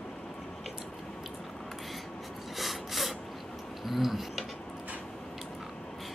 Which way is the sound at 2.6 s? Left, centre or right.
Centre.